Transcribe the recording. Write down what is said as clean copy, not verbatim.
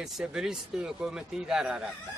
Beliista iyo koomatiydaa raaraabta.